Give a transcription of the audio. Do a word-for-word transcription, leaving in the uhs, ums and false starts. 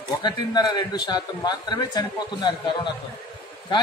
ఒకటిన్నర రెండు శాతం మాత్రమే చనిపోతున్నారు కరోనాతో.